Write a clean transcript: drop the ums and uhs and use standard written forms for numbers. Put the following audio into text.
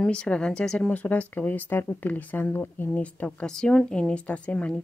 Mis fragancias hermosuras que voy a estar utilizando en esta ocasión, en esta semanita.